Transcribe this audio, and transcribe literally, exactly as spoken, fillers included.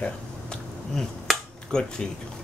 Mm, good cheese.